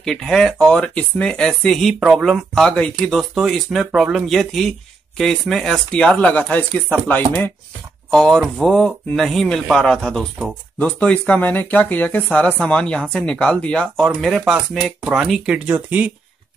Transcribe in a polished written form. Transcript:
Kit है और इसमें ऐसे ही प्रॉब्लम आ गई थी दोस्तों। इसमें प्रॉब्लम ये थी कि इसमें STR लगा था इसकी सप्लाई में और वो नहीं मिल पा रहा था दोस्तों। इसका मैंने क्या किया कि सारा सामान यहाँ से निकाल दिया और मेरे पास में एक पुरानी किट जो थी।